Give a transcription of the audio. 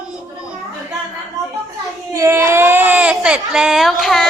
เย้ เสร็จแล้วค่ะ